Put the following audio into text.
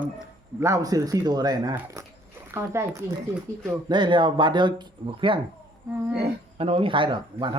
เล่าซื้อสี่ตัวได้นะ เอาได้จริงซื้อที่ตัว ได้แล้วบาทเดียวบักเพียง มันบ่มีขายดอกบ้าน